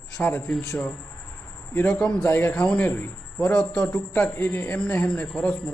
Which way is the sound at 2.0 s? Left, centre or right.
Left.